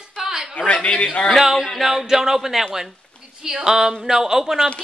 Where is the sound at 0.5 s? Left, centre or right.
Left.